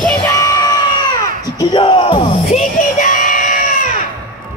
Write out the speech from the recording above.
지키자! 지키자! 지키자!